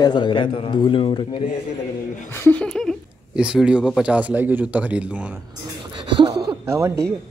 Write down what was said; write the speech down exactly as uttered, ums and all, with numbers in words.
ऐसा लग रहा है धूल में रखे। मेरे जैसे ही लग रही है। इस वीडियो पर पचास लाइक ये जूता खरीद लूँगा मैं। हाँ ठीक है।